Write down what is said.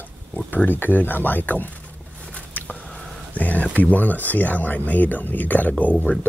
Were pretty good. I like them. And if you want to see how I made them, you got to go over to